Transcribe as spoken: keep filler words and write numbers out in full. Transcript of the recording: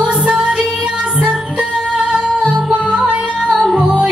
सारी आसक्त माया.